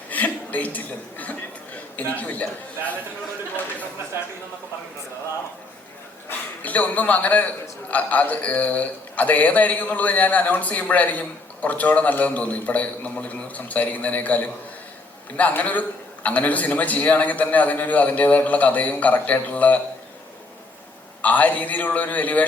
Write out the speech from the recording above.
Date ഇല്ല, എനിക്കുമില്ല. ഇല്ല, ഒന്നും അങ്ങനെ. അത് ഏതായിരിക്കും എന്നുള്ളത് ഞാൻ അനൗൺസ് ചെയ്യുമ്പോഴായിരിക്കും കുറച്ചുകൂടെ നല്ലതെന്ന് തോന്നുന്നു, ഇവിടെ നമ്മളിരുന്ന് സംസാരിക്കുന്നതിനേക്കാളും. പിന്നെ അങ്ങനെ ഒരു സിനിമ ചെയ്യുകയാണെങ്കിൽ തന്നെ അതിനൊരു അതിന്റെതായിട്ടുള്ള കഥയും കറക്റ്റായിട്ടുള്ള ആ രീതിയിലുള്ള ഒരു എലിവേഷൻ.